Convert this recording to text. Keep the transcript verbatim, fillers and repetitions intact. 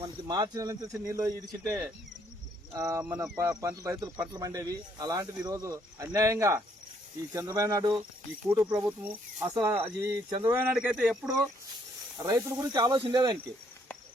మనకి మార్చి నెల నుంచి నీళ్ళు ఇడిచింటే ఆ, మన ప- పంటలు రైతులు పంటలు పండేవి. అలాంటిది ఈరోజు అన్యాయంగా ఈ చంద్రబాబు నాయుడు, ఈ కూటమి ప్రభుత్వము, అసలు ఈ చంద్రబాబు నాయుడుకి అయితే ఎప్పుడు రైతుల గురించి ఆలోచన లేదు ఆయనకి.